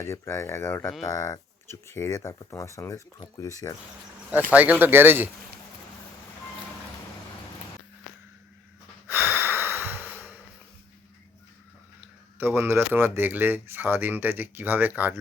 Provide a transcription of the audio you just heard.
বাজে প্রায় 11টা, তা কিছু খেয়ে দিয়ে তারপর তোমার সঙ্গে সব কিছু শেয়ার। সাইকেল তো গ্যারেজে। তো বন্ধুরা, তোমরা দেখলে সারাদিনটা যে কীভাবে কাটলো।